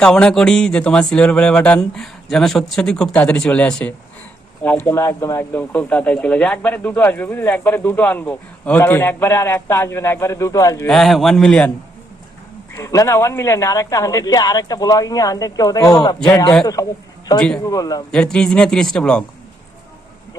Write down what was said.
কামনা করি যে তোমার silver play button যেন সত্যি সত্যি খুব তাড়াতাড়ি চলে আসে। একদম একদম একদম, খুব তাড়াতাড়ি চলে যায়। একবারে দুটো আসবে বুঝলে, একবারে দুটো আনবো। কারণ একবারে আর একটা আসবে না, একবারে দুটো আসবে। হ্যাঁ, 1 মিলিয়ন। না না, 1 মিলিয়ন, আর একটা 100K, আর একটা ব্লগিং এ 100K হতে গেল না, আর তো সবে সবে শুরু করলাম। যেটা 30 দিনে 30টা ব্লগ।